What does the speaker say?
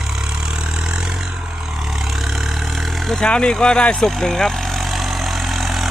เมื่อเช้านี้ก็ได้สุบหนึ่งครับ